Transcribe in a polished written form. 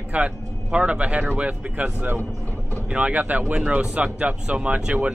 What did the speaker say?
Cut part of a header with because you know, I got that windrow sucked up so much it wouldn't.